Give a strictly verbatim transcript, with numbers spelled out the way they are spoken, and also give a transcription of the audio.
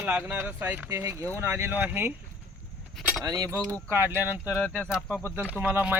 लागणारं साहित्य हे घेऊन आलेलो आहे आणि बघू काढल्यानंतर त्या सापाबद्दल तुम्हाला माहिती.